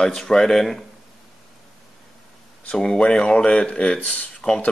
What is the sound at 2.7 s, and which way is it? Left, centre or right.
Speech, centre.